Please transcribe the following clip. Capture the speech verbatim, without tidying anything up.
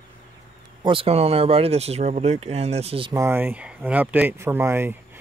What's going on, everybody? This is Rebel Duke, and this is my an update for my